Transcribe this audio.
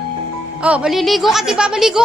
Oh, maliligo ka, di ba? Maligo.